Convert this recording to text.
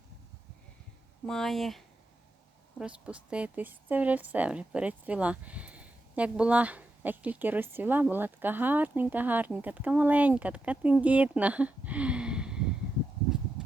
Має розпуститись. Це вже все, вже перецвіла. Як була, як тільки розцвіла, була така гарненька, гарненька, така маленька, така тендітна.